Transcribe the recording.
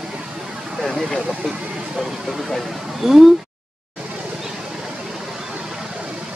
តែនេះវាលពីទៅទៅ។